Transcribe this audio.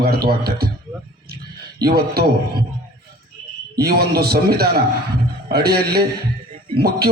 ಅರ್ಥವಾಗ್ತೈತೆ. ಇವತ್ತು ಈ ಒಂದು ಸಂವಿಧಾನ ಅಡಿಯಲ್ಲಿ ಮುಖ್ಯ.